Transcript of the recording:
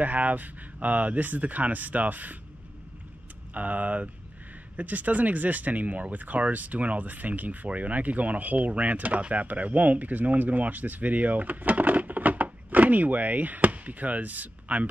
Have. This is the kind of stuff that just doesn't exist anymore with cars doing all the thinking for you. And I could go on a whole rant about that, but I won't because no one's going to watch this video anyway, because I'm